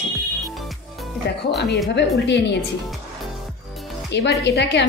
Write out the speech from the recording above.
দেখো আমি এভাবে উল্টিয়ে নিয়েছি। এবার এটাকে আমি